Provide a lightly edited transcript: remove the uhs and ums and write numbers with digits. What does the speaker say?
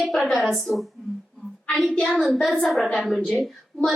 एक प्रकार असतो. आणि त्यानंतरचा प्रकार म्हणजे.